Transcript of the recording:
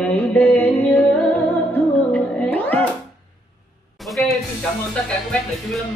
Để nhớ thương em. Ok, xin cảm ơn tất cả các bác đã chú ý.